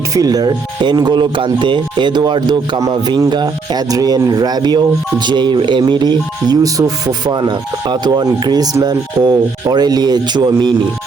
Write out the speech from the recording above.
Midfielder N'Golo Kante, Eduardo Camavinga, Adrien Rabiot, Zaire Emery, Youssouf Fofana, Antoine Griezmann O Aurelien Tchouameni.